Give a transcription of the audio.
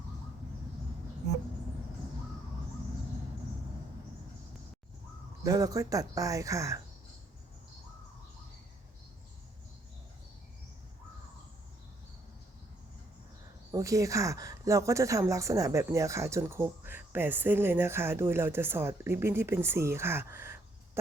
แล้วเราก็ตัดปลายค่ะ โอเคค่ะ เราก็จะทำลักษณะแบบนี้ค่ะ จนครบ 8 เส้นเลยนะคะ โดยเราจะสอดริบบิ้นที่เป็นสีค่ะ